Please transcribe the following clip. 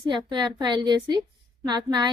FIR file చేసి నాకు న్యాయం.